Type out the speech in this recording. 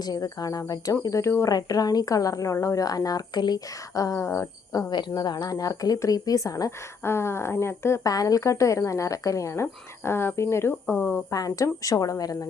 ചെയ്ത് കാണാൻ പറ്റും. ഇതൊരു റെഡ് റാണി കളറിലുള്ള ഒരു അനാർക്കലി വരുന്നതാണ്. അനാർക്കലി 3 പീസാണ്. അതിനകത്ത് പാനൽ കട്ട് വരുന്ന അനാർക്കലിയാണ്. പിന്നൊരു പാൻറ്റും ഷോളും വരുന്നുണ്ട്.